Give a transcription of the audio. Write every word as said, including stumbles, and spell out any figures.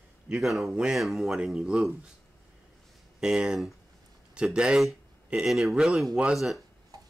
You're gonna win more than you lose. And today, and it really wasn't.